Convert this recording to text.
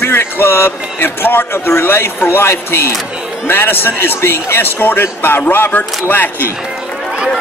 Spirit Club and part of the Relay for Life team. Madison is being escorted by Robert Lackey.